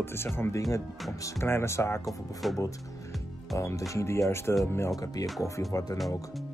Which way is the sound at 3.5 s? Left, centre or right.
Left.